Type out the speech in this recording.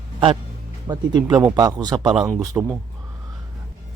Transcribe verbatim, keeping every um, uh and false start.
At matitimpla mo pa ako sa paraang gusto mo.